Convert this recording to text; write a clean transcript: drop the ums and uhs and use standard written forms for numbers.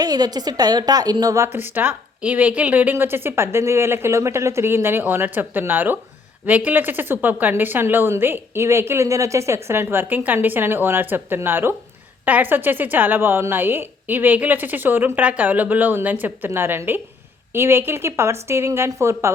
ఇది వచ్చేసి Toyota Innova Crysta. ఈ వెహికల్ రీడింగ్ వచ్చేసి 18,000 కిలోమీటర్లు తిరిగిందని ఓనర్ చెప్తున్నారు. వెహికల్ వచ్చేసి సూపర్ కండిషన్లో ఉంది. ఈ వెహికల్ ఇంజిన్ వచ్చేసి excellent working condition అని ఓనర్ చెప్తున్నారు. టైర్స్ వచ్చేసి చాలా బాగున్నాయి. ఈ వెహికల్ వచ్చేసి షోరూమ్ ట్రాక్ అవైలబుల్లో ఉందని చెప్తున్నారండి. ఈ వెహికల్కి power steering and four power.